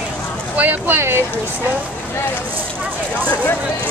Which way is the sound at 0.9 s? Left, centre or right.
Right.